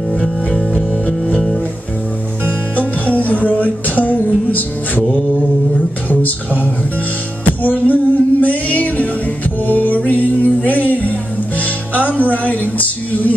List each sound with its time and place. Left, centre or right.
0.1 s music: centre
2.7 s music: left
6.0 s speech: left
7.6 s music: left